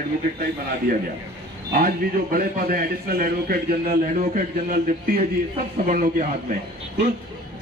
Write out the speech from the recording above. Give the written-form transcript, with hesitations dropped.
Advocate type बना दिया गया। आज भी जो बड़े पद है, additional advocate general, advocate general, deputy AG, सब सवर्णों के हाथ में। तो।